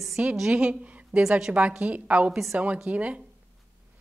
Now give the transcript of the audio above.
De desativar aqui a opção aqui, né?